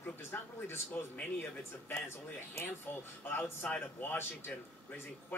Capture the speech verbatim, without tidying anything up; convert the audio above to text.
Group does not really disclose many of its events, only a handful outside of Washington, raising questions.